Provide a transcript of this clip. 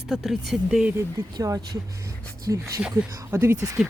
139 дитячі стільчики. А дивіться, скільки.